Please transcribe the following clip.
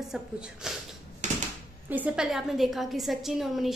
सब कुछ। इससे पहले आपने देखा कि सचिन और मनीषा।